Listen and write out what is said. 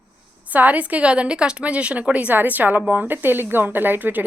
శారీస్కే కాదండి, కస్టమైజేషన్ కూడా ఈ శారీస్ చాలా బాగుంటాయి, తేలిగ్గా ఉంటాయి, లైట్ వెయిటెడ్.